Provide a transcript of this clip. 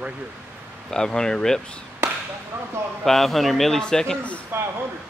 Right here. 500 reps. 500 milliseconds. 500.